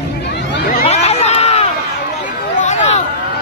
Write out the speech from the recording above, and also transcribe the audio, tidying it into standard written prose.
Patay na!